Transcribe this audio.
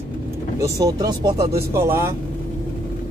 Eu sou transportador escolar.